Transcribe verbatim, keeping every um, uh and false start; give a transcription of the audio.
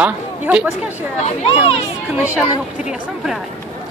Jag hoppas kanske att vi kan kunna känna ihop till resan på det här.